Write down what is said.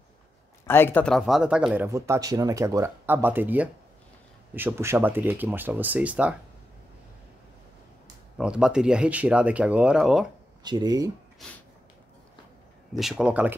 A egg tá travada, tá, galera? Vou tá tirando aqui agora a bateria. Deixa eu puxar a bateria aqui e mostrar pra vocês, tá? Pronto, bateria retirada aqui agora, ó. Tirei. Deixa eu colocar ela aqui.